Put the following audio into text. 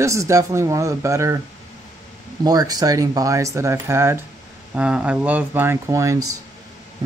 This is definitely one of the better, more exciting buys that I've had. I love buying coins.